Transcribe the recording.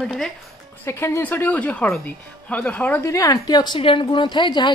Second ଜିନିଷଟି ହେଉଛି ହଳଦୀ। ହଳଦୀରେ ଆଣ୍ଟିଅକ୍ସିଡାଣ୍ଟ ଗୁଣ ଥାଏ, ଯାହା।